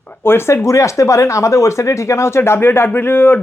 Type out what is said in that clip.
Website ঘুরে আসতে পারেন। আমাদের ওয়েবসাইটের ঠিকানা হচ্ছে ww.